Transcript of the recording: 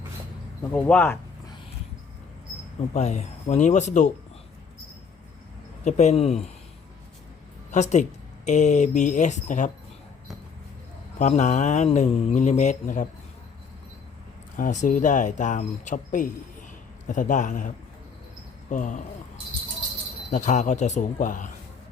แล้วก็วาด ลงไป วันนี้วัสดุ จะเป็น พลาสติก ABS นะครับ ความหนา 1มิลลิเมตรนะครับ หาซื้อได้ตาม Shopee Lazada นะครับ ก็ ราคาก็จะสูงกว่า